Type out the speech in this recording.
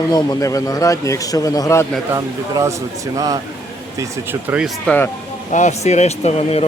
Основному не виноградні. Якщо виноградне, там відразу ціна 1300, а всі решта вони.